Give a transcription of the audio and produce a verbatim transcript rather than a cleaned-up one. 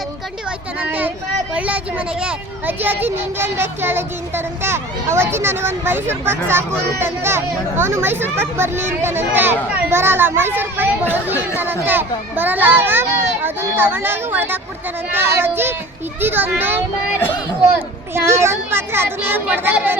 ಎತ್ಕೊಂಡು ಹೋಯ್ತಾನಂತೆ ಒಳ್ಳೆ ಅಜ್ಜಿ ಮನೆಗೆ. ಅಜ್ಜಿ ಅಜ್ಜಿ, ನಿಂಗೇನ್ ಬೇಕು ಕೇಳಜ್ಜಿ ಅಂತಾನಂತೆ. ಅವಜ್ಜಿ ನನಗೊಂದು ಮೈಸೂರು ಪಾಕ್ ಸಾಕು ಅಂತಂತೆ. ಅವನು ಮೈಸೂರು ಪಾಕ್ ಬರ್ಲಿ ಅಂತಾನಂತೆ, ಬರಲ್ಲ. ಮೈಸೂರು ಪಾಕ್ ಬರ್ಲಿ ಅಂತಾನಂತೆ, ಬರಲ್ಲ. ಆಗ ಅದನ್ನ ತಗೊಂಡೋಗಿ ಹೊಡೆದಾಕ್ಬಿಡ್ತಾನಂತೆ. ಅವಜ್ಜಿ ಇದ್ದಿದ್ದೊಂದು ಇದ್ದಿದ್ದೊಂದು ಪಾತ್ರೆ ಅದನ್ನೇ ಹೊಡೆದಾಕ್ತಾನೆ.